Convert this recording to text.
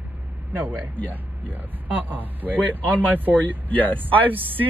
No way. Yeah, you have. Uh-uh. Wait. Wait, on my For You? Yes. I've seen.